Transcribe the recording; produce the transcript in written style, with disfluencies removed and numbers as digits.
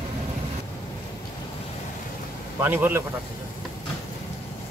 पानी भर ले फटाक से।